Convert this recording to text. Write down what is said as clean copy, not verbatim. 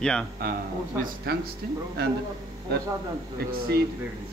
With tungsten and that exceed.